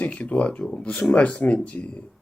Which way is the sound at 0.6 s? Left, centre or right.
Centre.